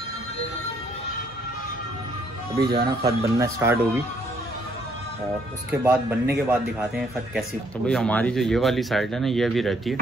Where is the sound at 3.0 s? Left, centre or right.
Centre.